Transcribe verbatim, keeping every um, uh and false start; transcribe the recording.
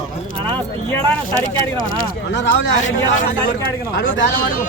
అన్నా, ఇయ్యడానికి సరిగ్గా అడిగినావనా? అన్న రావులే. ఇయ్యడానికి సరిగ్గా అడిగినావు. అడుగు, బేరం అడుగు.